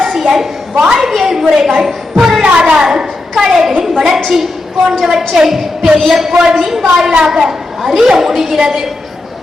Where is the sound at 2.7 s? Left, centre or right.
Right.